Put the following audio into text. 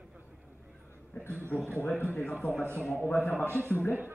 Vous retrouverez toutes les informations. On va faire marcher, s'il vous plaît.